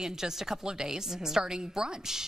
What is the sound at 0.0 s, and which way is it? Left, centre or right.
A woman's voice, centre.